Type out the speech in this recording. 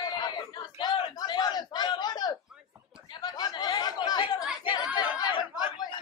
Now stay on him, stay on him, stay on him. Get back in there. Yeah, you go. Get on him. Again, again, again.